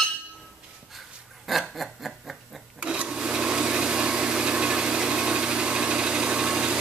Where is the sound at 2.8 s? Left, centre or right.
Right.